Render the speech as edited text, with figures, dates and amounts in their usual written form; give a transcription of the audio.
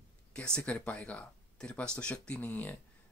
कैसे कर पाएगा, तेरे पास तो शक्ति नहीं है।